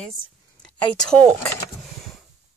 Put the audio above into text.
Is a talk.